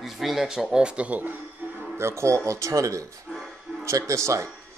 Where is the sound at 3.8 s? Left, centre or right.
Right.